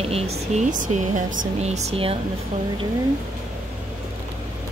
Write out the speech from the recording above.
AC, so you have some AC out in the corridor.